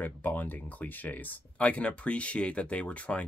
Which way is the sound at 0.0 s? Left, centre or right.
Left.